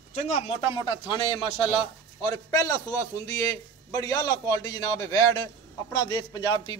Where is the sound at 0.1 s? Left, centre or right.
Left.